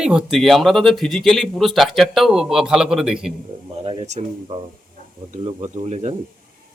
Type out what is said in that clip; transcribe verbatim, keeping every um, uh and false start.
ঘুরতে গিয়ে আমরা তাদের ফিজিক্যালি পুরো স্ট্রাকচারটাও ভালো করে দেখিনি। মারা গেছেন বা ভদ্রলোক ভদ্রমহিলা জানেন?